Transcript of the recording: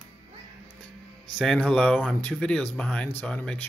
Saying hello. I'm 2 videos behind, so I want to make sure.